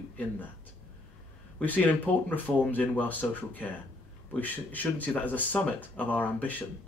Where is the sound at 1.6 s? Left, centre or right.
Left.